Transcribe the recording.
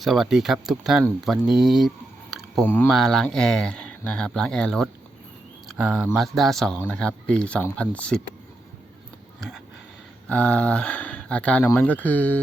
สวัสดีครับทุกท่านวันนี้ ผมมาล้างแอร์นะครับล้างแอร์รถ มาสด้า2นะครับ ปี 2010 อาการของมันก็คือ